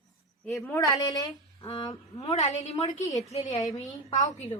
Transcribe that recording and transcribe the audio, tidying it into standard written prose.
हे मोड आलेली मडकी घेतलेली आहे मी पाव किलो.